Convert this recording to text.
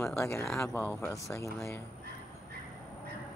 Looked like an eyeball for a second there.